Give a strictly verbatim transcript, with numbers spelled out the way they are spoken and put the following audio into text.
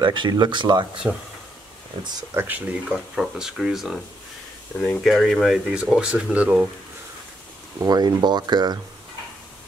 It actually looks like it's actually got proper screws on it. And then Gary made these awesome little Wayne Barker.